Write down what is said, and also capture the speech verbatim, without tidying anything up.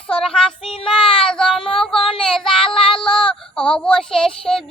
হাসিনা জনগণে জ্বালালো, অবশেষে।